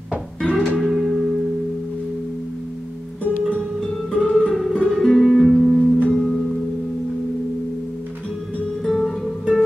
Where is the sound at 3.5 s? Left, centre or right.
Centre.